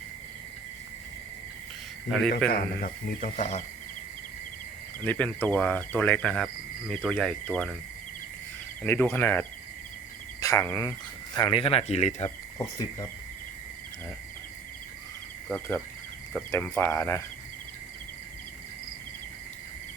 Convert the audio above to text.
อันนี้เป็น มือต้องสะอาดนะครับมือต้องสะอาด อันนี้เป็นตัวเล็กนะครับ มีตัวใหญ่อีกตัวหนึ่ง อันนี้ดูขนาดถังนี้ขนาดกี่ลิตรครับ 60ครับ ฮะก็เกือบเต็มฝานะ